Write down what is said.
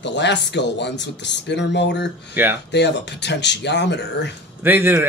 The Lasko ones with the spinner motor, yeah, they have a potentiometer. They did.